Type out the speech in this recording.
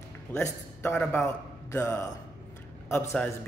Let's start about the upsize.